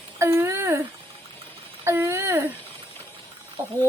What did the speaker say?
เออ เออ โอ้โห